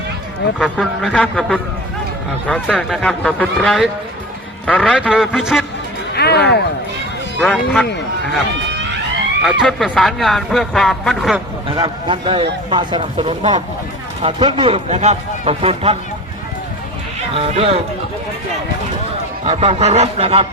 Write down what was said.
ขอบคุณนะครับขอบคุณ ขอแจ้งนะครับขอบคุณร้อยโทพิชิต รองพัฒน์นะครับ ชุดประสานงานเพื่อความมั่นคงนะครับท่านได้มาสนับสนุนมอบ เครื่องดื่มนะครับขอบคุณท่าน ด้วย ความเคารพนะครับ